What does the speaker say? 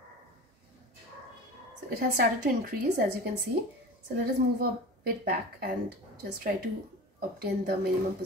So it has started to increase, as you can see. So let us move a bit back and just try to obtain the minimum position.